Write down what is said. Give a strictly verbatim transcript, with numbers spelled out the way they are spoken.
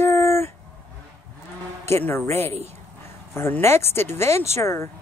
Getting her ready for her next adventure.